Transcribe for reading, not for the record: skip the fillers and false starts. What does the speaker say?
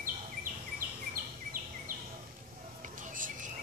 I can't see you.